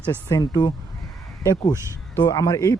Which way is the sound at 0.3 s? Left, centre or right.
Left.